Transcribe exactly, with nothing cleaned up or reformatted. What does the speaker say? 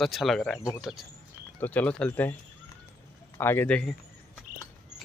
अच्छा लग रहा है, बहुत अच्छा। तो चलो चलते हैं आगे देखें।